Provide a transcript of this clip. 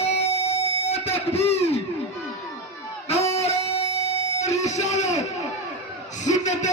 তাকবীর, নারে রিসালাত, সুন্নতে।